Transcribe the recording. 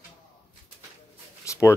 Sports.